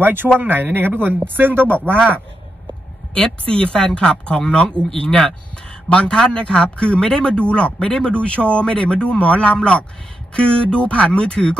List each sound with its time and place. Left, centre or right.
0.0 s speech: right
3.2 s speech: left
5.9 s speech: left